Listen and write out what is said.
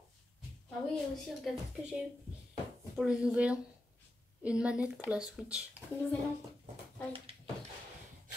Ah oui, et aussi, regardez ce que j'ai eu pour le nouvel an. Une manette pour la Switch. Nouvel an. Ouais.